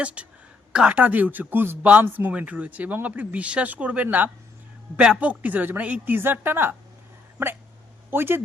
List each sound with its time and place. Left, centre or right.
0.0 s a woman's voice: centre
8.1 s a woman's voice: right